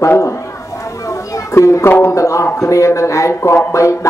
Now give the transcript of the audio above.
គឺកូនទាំងអស់គ្នានឹងឯងគប្បី។